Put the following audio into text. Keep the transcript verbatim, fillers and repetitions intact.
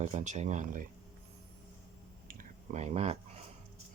การใช้งานเลย ใหม่มาก